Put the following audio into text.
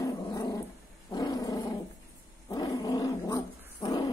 (no speech)